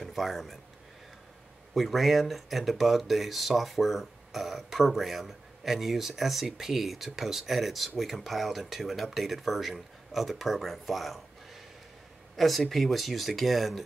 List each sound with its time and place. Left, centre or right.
0.0 s a man's voice: centre
1.7 s speech: centre
12.4 s speech: centre